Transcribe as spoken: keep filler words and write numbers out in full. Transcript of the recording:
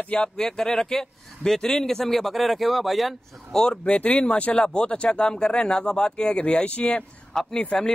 आप करे रखे, बेहतरीन किस्म के बकरे रखे हुए हैं भाईजान और बेहतरीन माशाल्लाह बहुत अच्छा काम कर रहे हैं। नाज़िमाबाद के एक रिहायशी हैं, अपनी फैमिली।